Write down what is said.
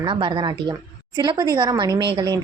Bharatanatyam. Silappatikaram Manimekalai.